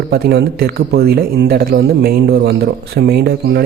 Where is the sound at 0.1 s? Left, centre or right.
Right.